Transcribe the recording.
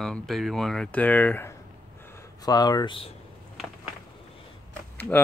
Baby one right there. Flowers.